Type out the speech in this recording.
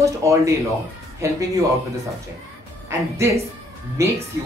All day long, helping you out with the subject. And this makes you